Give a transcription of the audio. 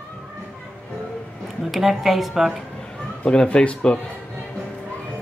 Looking at Facebook. Looking at Facebook.